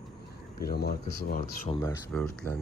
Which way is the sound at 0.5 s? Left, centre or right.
Left.